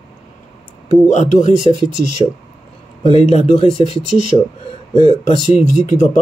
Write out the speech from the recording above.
Pour adorer ses fétiches. Voilà, il adorait ses fétiches parce qu'il dit qu'il ne va pas.